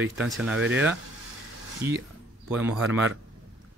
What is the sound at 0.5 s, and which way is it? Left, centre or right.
Speech, right.